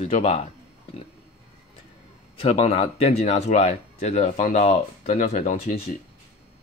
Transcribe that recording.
就把侧棒电极拿出来，接着放到蒸馏水中清洗。